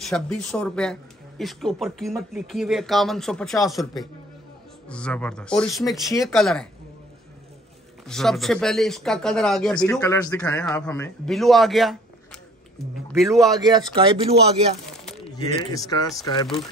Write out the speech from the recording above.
2600 रुपए। इसके ऊपर कीमत लिखी हुई है 5150 रुपए। जबरदस्त। और इसमें 6 कलर हैं। सबसे पहले इसका कलर आ गया ब्लू। कलर्स दिखाएं आप हमें। ब्लू आ गया, ब्लू आ गया, स्काई ब्लू आ गया। ये इसका स्काई ब्लू।